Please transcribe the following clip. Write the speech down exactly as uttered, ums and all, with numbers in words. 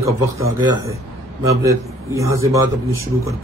का वक्त आ गया है। मैं अपने यहाँ से बात अपनी शुरू करता।